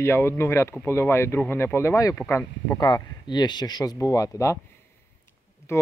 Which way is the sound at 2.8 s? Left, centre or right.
Left.